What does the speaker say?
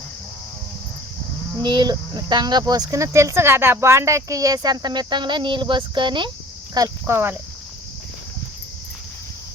నీళ్ళు మితంగా పోసుకుని, తెలుసు కదా బోండాకి వేసేంత మితంగా నీళ్ళు పోసుకొని కలుపుకోవాలి.